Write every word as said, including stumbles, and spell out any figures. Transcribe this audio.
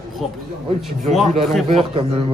Propre. Ouais, une petite virgule à l'envers comme.